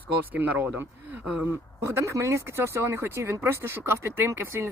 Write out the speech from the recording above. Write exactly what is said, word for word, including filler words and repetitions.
Московським народом. Ем, Богдан Хмельницький цього всього не хотів, він просто шукав підтримки в сильних.